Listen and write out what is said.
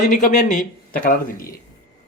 निकम यांनी तक्रार दिली आहे.